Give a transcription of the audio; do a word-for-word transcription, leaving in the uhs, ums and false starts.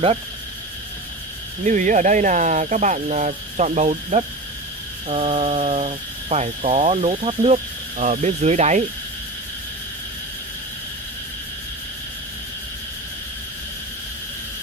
Đất. Lưu ý ở đây là các bạn chọn bầu đất uh, phải có lỗ thoát nước ở bên dưới đáy.